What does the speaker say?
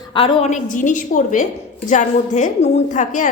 আরও অনেক জিনিস পড়বে যার মধ্যে নুন থাকে।